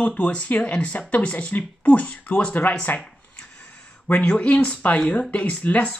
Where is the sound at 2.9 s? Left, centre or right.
Left.